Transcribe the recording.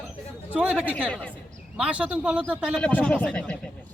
চড়ুই পাখি খেয়ে ফেলেছে। মা শতক বললো তো তাহলে ফসল বাঁচাইতে হবে।